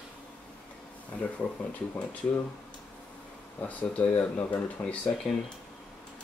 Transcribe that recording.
Android 4.2.2. Last update of November 22nd.